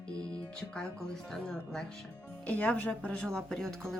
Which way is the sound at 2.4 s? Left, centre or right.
Left.